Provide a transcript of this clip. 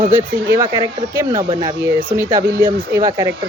ભગતસિંહ એવા કેરેક્ટર કેમ ન બનાવીએ? સુનીતા વિલિયમ્સ એવા કેરેક્ટર.